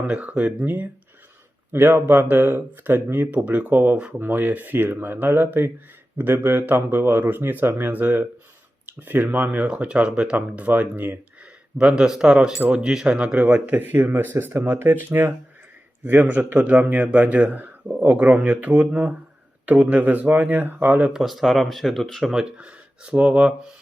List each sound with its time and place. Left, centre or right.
0.1 s speech: centre
11.8 s speech: centre
21.1 s speech: centre